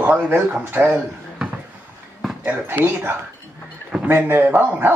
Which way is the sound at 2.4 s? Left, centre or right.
Right.